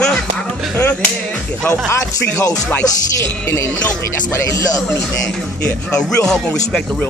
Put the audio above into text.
Yeah, ho, I treat hoes like shit, and they know it. That's why they love me, man. Yeah, a real hoe gonna respect the real.